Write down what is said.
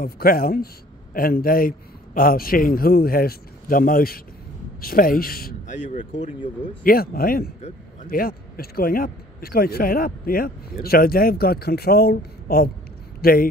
Of crowns, and they are seeing who has the most space. Are you recording your voice? Yeah, I am. Good. Wonderful. Yeah, it's going up. It's going straight up, yeah. Beautiful. So they've got control of the